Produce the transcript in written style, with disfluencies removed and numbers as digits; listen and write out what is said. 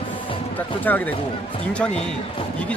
딱 도착하게 되고 인천이.